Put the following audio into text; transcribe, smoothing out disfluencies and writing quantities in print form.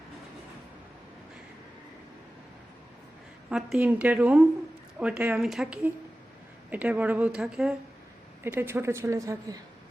আমার তিনটে রুম, ওইটাই আমি থাকি, এটাই বড় বউ থাকে, এটাই ছোট ছেলে থাকে।